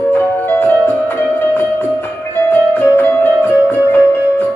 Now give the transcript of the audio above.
(no speech)